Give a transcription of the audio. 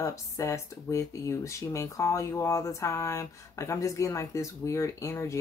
Obsessed with you. She may call you all the time. Like, I'm just getting like this weird energy.